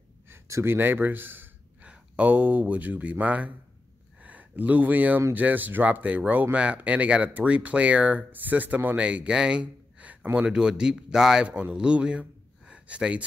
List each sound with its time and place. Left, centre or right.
0.3 s gasp: right
1.9 s speech: centre